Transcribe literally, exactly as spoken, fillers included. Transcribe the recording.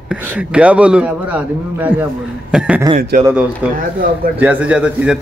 क्या बोलूं? ड्राइवर आदमी हूँ, मैं क्या बोलूं? चलो दोस्तों, मैं तो आपका जैसे जैसे चीज़ें।